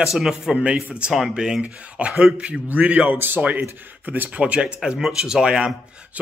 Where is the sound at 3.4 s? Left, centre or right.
Right.